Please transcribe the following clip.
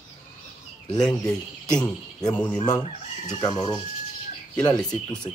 L'un des kings, des monuments du Cameroun. Il a laissé tout ce.